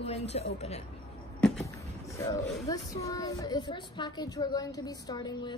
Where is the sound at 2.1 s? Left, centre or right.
Centre.